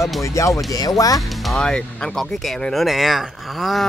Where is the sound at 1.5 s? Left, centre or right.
Centre.